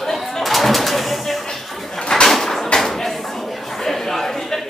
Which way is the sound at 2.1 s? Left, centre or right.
Centre.